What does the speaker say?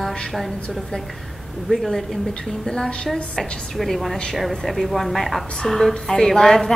Lash line and sort of like wiggle it in between the lashes. I just really want to share with everyone my absolute favorite.